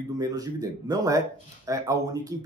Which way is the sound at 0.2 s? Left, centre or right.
Centre.